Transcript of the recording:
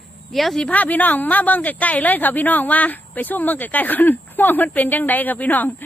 เดี๋ยวสิพาพี่น้องมาเบิ่งใกล้ๆเลยค่ะพี่น้องว่าไปซุ่มเบิ่งใกล้ๆก่อน ฮวงมันเป็นจังไดค่ะพี่น้อง